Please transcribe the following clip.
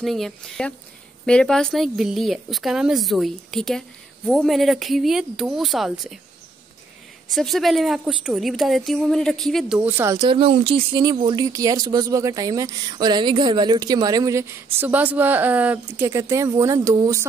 नहीं है। मेरे पास ना एक बिल्ली है, उसका नाम है ज़ोई, ठीक है। वो मैंने रखी हुई है 2 साल से। सबसे पहले मैं आपको स्टोरी बता देती हूँ। वो मैंने रखी हुई है 2 साल से, और मैं ऊंची इसलिए नहीं बोल रही हूँ कि यार सुबह सुबह का टाइम है और अभी घर वाले उठ के मारे मुझे। सुबह सुबह क्या कहते हैं वो ना 2 साल।